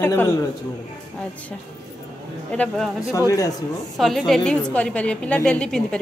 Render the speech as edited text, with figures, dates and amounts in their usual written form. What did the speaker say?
ଏନାମେଲର ଅଛି ମ୍ୟାଡ଼ାମ୍। ଆଚ୍ଛା, ଏଇଟା ବି। Solid ଆସିବ। Solid, daily use କରିପାରିବେ ପିଲା, ଡେଲି ପିନ୍ଧିପାରିବେ।